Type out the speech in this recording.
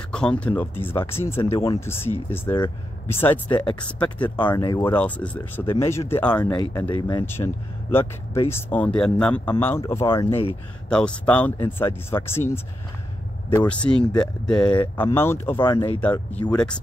Content of these vaccines, and they wanted to see, is there, besides the expected RNA, what else is there? So they measured the RNA and they mentioned, look, based on the amount of RNA that was found inside these vaccines, they were seeing the amount of RNA that you would expect.